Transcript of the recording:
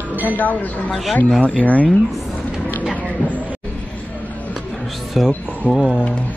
$10, am I right? Chanel earrings. They're so cool.